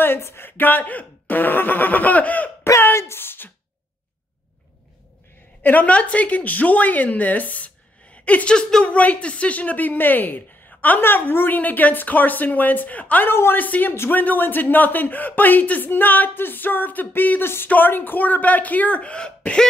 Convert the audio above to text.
Wentz got benched. And I'm not taking joy in this. It's just the right decision to be made. I'm not rooting against Carson Wentz. I don't want to see him dwindle into nothing, but he does not deserve to be the starting quarterback here.